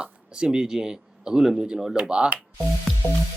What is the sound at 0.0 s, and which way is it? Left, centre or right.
Speech, centre.